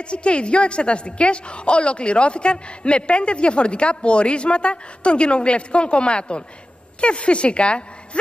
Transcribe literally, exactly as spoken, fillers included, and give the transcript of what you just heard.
Έτσι και οι δύο εξεταστικές ολοκληρώθηκαν με πέντε διαφορετικά πορίσματα των κοινοβουλευτικών κομμάτων. Και φυσικά